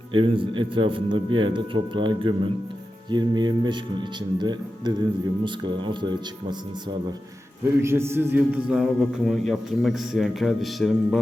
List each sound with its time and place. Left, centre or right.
0.1 s a man's voice: right
7.8 s a man's voice: centre